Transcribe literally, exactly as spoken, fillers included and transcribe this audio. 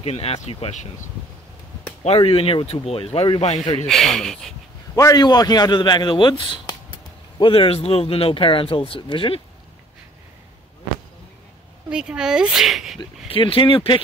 Can ask you questions. Why were you in here with two boys? Why were you buying thirty-six condoms? Why are you walking out to the back of the woods? Well, there is little to no parental vision. Because. Continue picking.